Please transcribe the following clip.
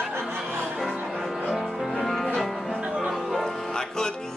I couldn't.